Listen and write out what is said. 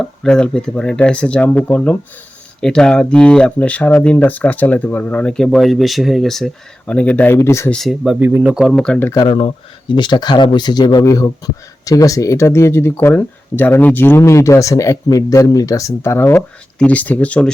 Result পেতে পারেন। এটা হচ্ছে জাম্বু কন্ডম। এটা দিয়ে আপনি সারাদিন কাজ চালাতে পারবেন। অনেকে বয়স বেশি হয়ে গেছে, অনেকে ডায়াবেটিস হয়েছে বা বিভিন্ন কর্মকাণ্ডের কারণেও জিনিসটা খারাপ হয়েছে, যেভাবেই হোক, ঠিক আছে। এটা দিয়ে যদি করেন, যারা নিয়ে 0 মিনিটে আছেন, 1 মিনিট 1.5 মিনিট আছেন, তারাও 30 থেকে 40।